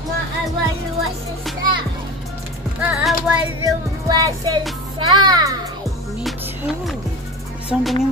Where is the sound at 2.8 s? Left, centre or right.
Centre.